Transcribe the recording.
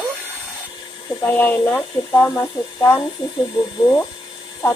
Supaya enak, kita masukkan susu bubuk.